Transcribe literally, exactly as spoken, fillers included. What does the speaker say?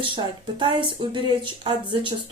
Дышать, пытаясь уберечь от зачастую.